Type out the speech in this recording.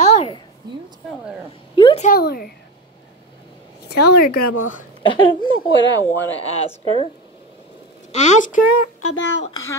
Tell her. You tell her. You tell her. Tell her, Grandma. I don't know what I want to ask her. Ask her about how.